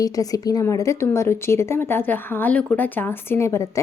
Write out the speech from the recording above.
ರೆಸಿಪಿನ ಮಾಡಿದ್ರೆ ತುಂಬ ರುಚಿ ಇರುತ್ತೆ ಮತ್ತು ಅದರ ಹಾಲು ಕೂಡ ಜಾಸ್ತಿನೇ ಬರುತ್ತೆ.